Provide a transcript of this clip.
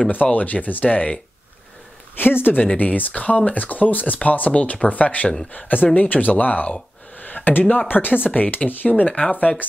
Mythology of his day. His divinities come as close as possible to perfection as their natures allow, and do not participate in human affects.